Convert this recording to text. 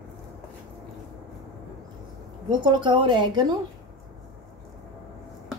Vou colocar orégano.